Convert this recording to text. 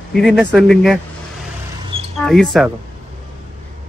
இது என்ன சொல்லுங்க? தயிர் சாதம்.